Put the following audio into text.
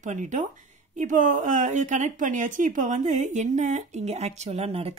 பண்ணிட்டோம். இப்போ இது கனெக்ட் பண்ணியாச்சு. இப்போ வந்து என்ன இங்கே ஆக்சுவலாக நடக்குது?